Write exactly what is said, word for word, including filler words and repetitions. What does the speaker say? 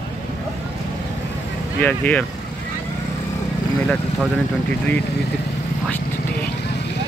We are here. Mela two thousand twenty-three. It is the first day.